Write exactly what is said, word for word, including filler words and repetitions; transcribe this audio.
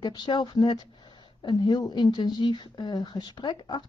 Ik heb zelf net een heel intensief uh, gesprek achter.